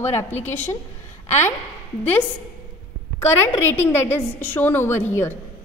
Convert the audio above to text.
Application, and this current rating that is shown over here.